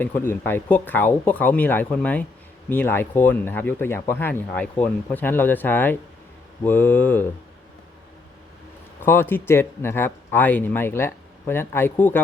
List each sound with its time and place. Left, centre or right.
0.0 s speech: centre
9.0 s speech: centre